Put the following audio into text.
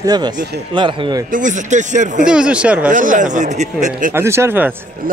لاباس، الله يرحم الوالدين. دوز حتى الشرفات. دوزو الشرفات. يلا سيدي. عندو شرفات.